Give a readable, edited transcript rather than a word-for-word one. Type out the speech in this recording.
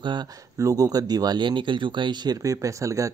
लोगों का दिवालिया निकल चुका है इस शेयर पे पैसा लगा।